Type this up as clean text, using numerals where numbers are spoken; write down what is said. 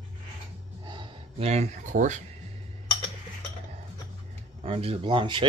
Then, of course, I'm going to do the blanchet.